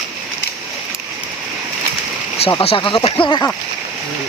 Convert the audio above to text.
Saka-saka ka pa.